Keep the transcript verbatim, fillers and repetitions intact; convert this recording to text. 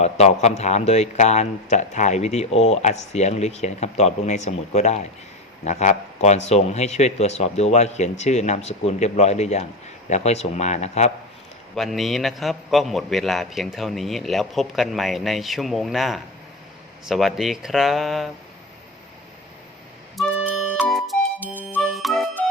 ตอบคำถามโดยการจะถ่ายวิดีโออัดเสียงหรือเขียนคำตอบลงในสมุดก็ได้ นะครับ ก่อนส่งให้ช่วยตรวจสอบดูว่าเขียนชื่อนามสกุลเรียบร้อยหรือยัง แล้วค่อยส่งมานะครับ วันนี้นะครับก็หมดเวลาเพียงเท่านี้แล้วพบกันใหม่ในชั่วโมงหน้า สวัสดีครับ